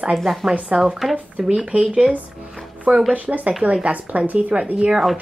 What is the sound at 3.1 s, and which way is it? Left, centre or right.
Speech, right.